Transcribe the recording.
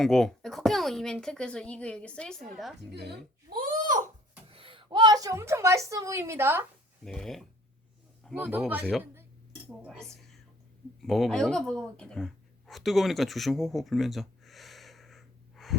Go. 커킹 이벤트. 그래서 이거 여기 써 있습니다. 네. 오! 와, 씨 엄청 맛있어 보입니다. 네. 한번 먹어보세요. 먹어보겠습니다. 먹어보고. 아, 이거 먹어볼게 내가. 후 뜨거우니까 조심 호호 불면서.